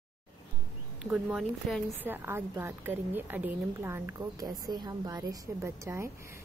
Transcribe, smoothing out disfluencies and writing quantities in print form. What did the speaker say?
Good morning friends, आज बात करेंगे अडेनियम प्लांट को कैसे हम बारिश से बचाएं।